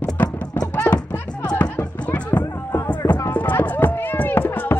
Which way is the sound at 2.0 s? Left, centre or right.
Left.